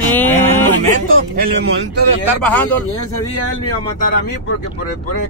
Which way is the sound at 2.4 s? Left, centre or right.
Centre.